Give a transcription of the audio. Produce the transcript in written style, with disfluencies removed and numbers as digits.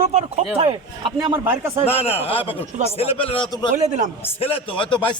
উপর ক্ষোভ থাকে, আপনি আমার ভাইয়ের কাছে না না, হ্যাঁ পাগল। ছেলে পেলে না তোমরা। বলে দিলাম। ছেলে তো হয়তো 22।